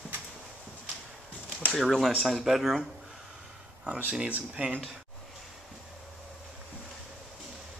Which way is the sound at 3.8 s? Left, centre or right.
Right.